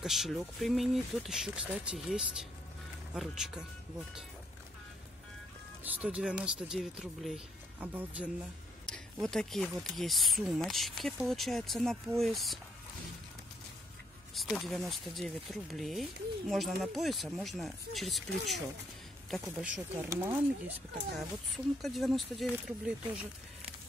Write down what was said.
Кошелек применить. Тут еще, кстати, есть ручка. Вот. 199 рублей. Обалденно. Вот такие вот есть сумочки, получается, на пояс. 199 рублей. Можно на пояс, а можно через плечо. Такой большой карман. Есть вот такая вот сумка, 99 рублей тоже.